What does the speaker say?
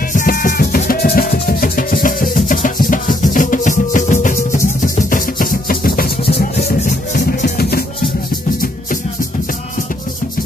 (no speech)